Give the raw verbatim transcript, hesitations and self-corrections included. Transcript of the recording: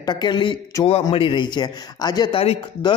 ટકેલી જોવા મળી રહી છે. આજે તારીખ દસ.